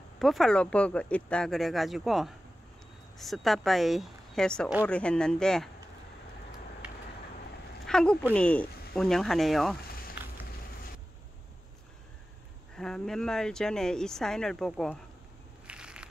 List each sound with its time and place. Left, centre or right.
0.2 s speech: centre
7.8 s speech: centre
12.7 s speech: centre
15.6 s crushing: centre